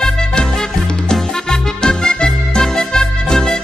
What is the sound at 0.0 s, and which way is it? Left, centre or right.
Music, centre.